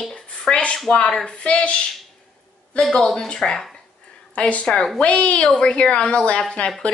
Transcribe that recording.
Freshwater fish, the golden trout. I start way over here on the left and I put